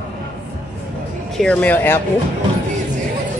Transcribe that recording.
Caramel apple.